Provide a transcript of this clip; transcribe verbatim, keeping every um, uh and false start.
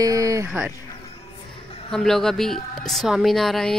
हर। हम लोग अभी स्वामीनारायण।